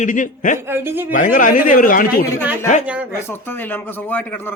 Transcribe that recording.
ഇടിഞ്ഞ് ഭയങ്കര അനീതി അവർ കാണിച്ചു കൊടുത്തു. സ്വസ്ഥതയില്ല, നമുക്ക് സുഖമായിട്ട് കിടന്നു.